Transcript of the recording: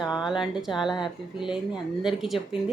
చాలా అంటే చాలా హ్యాపీ ఫీల్ అయింది, అందరికీ చెప్పింది.